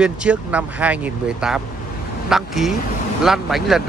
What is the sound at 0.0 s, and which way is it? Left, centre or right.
Speech, centre.